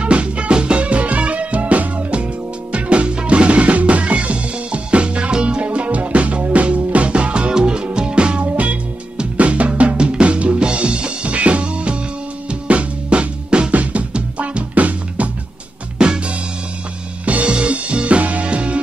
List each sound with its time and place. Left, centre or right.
0.0 s music: right
8.5 s music: right
9.2 s drum kit: right
12.4 s music: right
16.0 s music: centre
17.2 s music: right